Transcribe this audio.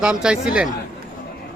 দাম চাইছিলেন?